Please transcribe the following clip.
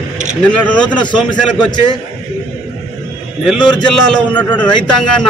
నిన్నటి రోజున సోమశిలకు వచ్చి నెల్లూరు జిల్లాలో ఉన్నటువంటి రైతాంగాన్ని